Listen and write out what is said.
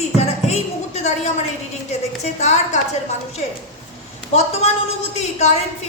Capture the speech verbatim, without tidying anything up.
যারা এই মুহূর্তে দাঁড়িয়ে আমার এই রিডিংটা দেখছে, তার কাছের মানুষের বর্তমান অনুভূতি, কারেন্ট।